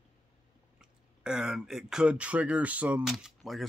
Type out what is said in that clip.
And it could trigger some, like I